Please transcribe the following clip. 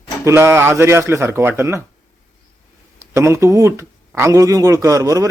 तुला आजारी असल्यासारखं वाटेल ना, तर मग तू उठ, आंघोळ गिंघोळ कर, बरोबर.